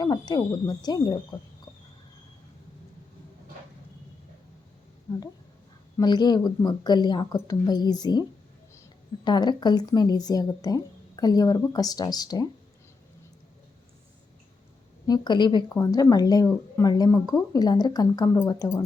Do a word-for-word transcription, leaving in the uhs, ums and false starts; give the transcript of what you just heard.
ಮತ್ತು ಹೂವದ ಮಧ್ಯೆ ಹಿಂಗೆ ಎಳ್ಕೋಬೇಕು ನೋಡಿ. ಮಲ್ಲಿಗೆ ಹೂವದ ಮೊಗ್ಗಲ್ಲಿ ಹಾಕೋದು ತುಂಬ ಈಸಿ, ಬಟ್ ಆದರೆ ಕಲ್ತ ಮೇಲೆ ಈಸಿ ಆಗುತ್ತೆ, ಕಲಿಯೋವರೆಗೂ ಕಷ್ಟ ಅಷ್ಟೇ. ನೀವು ಕಲಿಬೇಕು ಅಂದರೆ ಮಳ್ಳೆ ಮಳ್ಳೆ ಮೊಗ್ಗು ಇಲ್ಲಾಂದರೆ ಕನಕಾಂಬ್ರ ಹೂವು ತೊಗೊಂಡು.